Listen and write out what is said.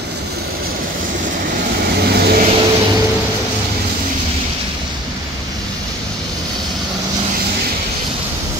(no speech)